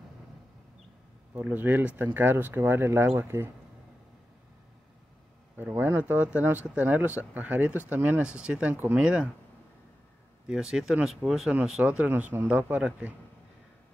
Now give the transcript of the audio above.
Por los biles tan caros que vale el agua aquí. Pero bueno, todo tenemos que tener. Los pajaritos también necesitan comida. Diosito nos puso a nosotros, nos mandó para que